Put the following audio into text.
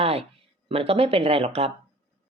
มันก็ไม่เป็นไรหรอกครับ